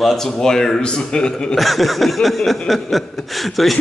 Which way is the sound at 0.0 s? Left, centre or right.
Centre.